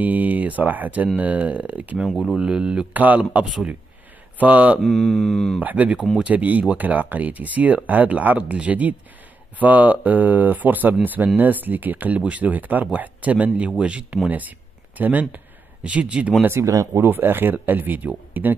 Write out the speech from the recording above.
صراحة كما نقولوا le calme absolu. فمرحبا بكم متابعي الوكالة العقارية تيسير. هذا العرض الجديد ففرصه بالنسبة للناس اللي كيقلبوا يشريو هكتار بواحد الثمن اللي هو جد مناسب، ثمن جد جد مناسب اللي غنقولوه في آخر الفيديو. إذا.